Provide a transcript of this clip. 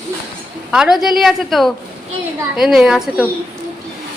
আরো জেলি আছে তো, এনে আছে তো।